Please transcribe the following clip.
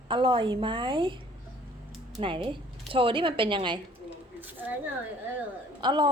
อร่อยไหม ไหน โชว์ดิมันเป็นยังไง อร่อยอร่อย อร่อย。